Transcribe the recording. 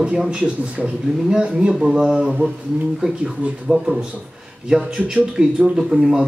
Я вам честно скажу, для меня не было вот никаких вот вопросов. Я четко и твердо понимал.